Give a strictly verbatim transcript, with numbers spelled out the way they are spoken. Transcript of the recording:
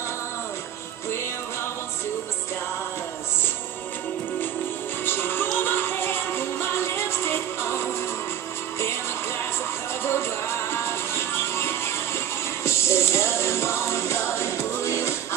We're all superstars. She pulled my hair, put my lipstick on, in a glass of her boudoir. There's nothing wrong with loving who you